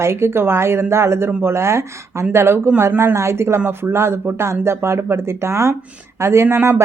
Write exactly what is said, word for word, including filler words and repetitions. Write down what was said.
பைக்குக்கு வாய் இருந்தால் அழுதுரும் போல். அந்த அளவுக்கு மறுநாள் ஞாயிற்றுக்கிழமை ஃபுல்லாக அது போட்டு அந்த பாடுபடுத்திட்டான். அது என்னென்னா.